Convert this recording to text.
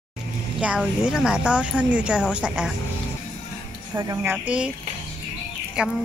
魷魚同埋多春魚最好食啊！佢仲有啲金。